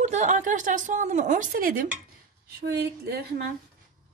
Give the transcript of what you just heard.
Burada arkadaşlar soğanımı örseledim. Şöylelikle hemen.